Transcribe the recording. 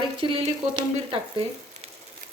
बारीक चिरलेली कोथिंबीर टाकते.